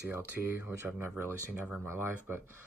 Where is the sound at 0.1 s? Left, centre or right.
Right.